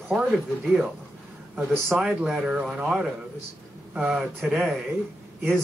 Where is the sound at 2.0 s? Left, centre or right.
Centre.